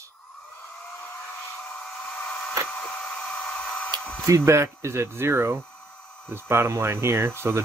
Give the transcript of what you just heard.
Feedback is at 0, this bottom line here, so the